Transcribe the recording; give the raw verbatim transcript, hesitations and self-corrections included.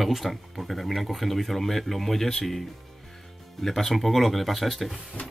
Me gustan, porque terminan cogiendo vicio los, los muelles y le pasa un poco lo que le pasa a este.